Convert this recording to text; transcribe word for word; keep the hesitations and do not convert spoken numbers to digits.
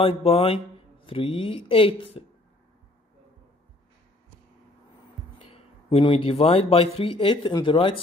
By three eighths. When we divide by three eighths in the right